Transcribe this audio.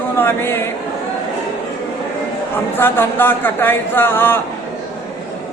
आम्ही आमचा धंदा कटाईचा हा.